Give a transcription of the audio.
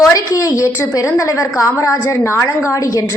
கோரிக்கையை ஏற்று பெருந்தலைவர் காமராஜர் நாளங்காடி என்ற